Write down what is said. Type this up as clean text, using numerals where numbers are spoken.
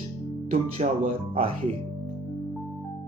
तुमच्यावर आहे.